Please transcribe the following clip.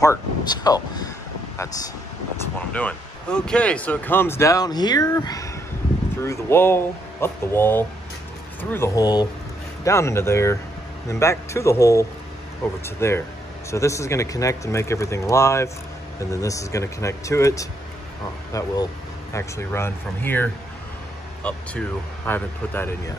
Part. So that's what I'm doing. Okay, so it comes down here, through the wall, up the wall, through the hole, down into there, and then back to the hole, over to there. So this is going to connect and make everything live, and then this is going to connect to it. Oh, that will actually run from here up to, I haven't put that in yet.